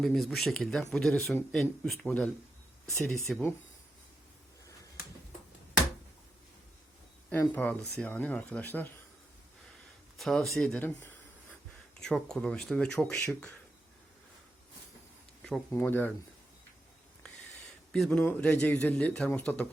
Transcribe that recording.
Kombimiz bu şekilde. Buderus'un en üst model serisi bu. En pahalısı yani arkadaşlar. Tavsiye ederim. Çok kullanışlı ve çok şık. Çok modern. Biz bunu RC150 termostatla